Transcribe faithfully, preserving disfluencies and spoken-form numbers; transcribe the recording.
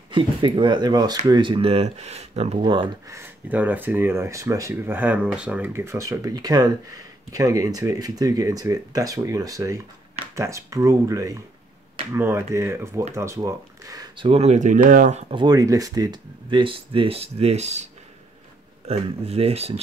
You can figure out there are screws in there, number one. You don't have to, you know, smash it with a hammer or something and get frustrated, but you can, you can get into it. If you do get into it, that's what you're gonna see. That's broadly my idea of what does what. So what I'm gonna do now, I've already lifted this, this, this, and this, and